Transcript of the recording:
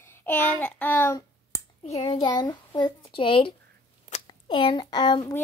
And here again with Jade. And we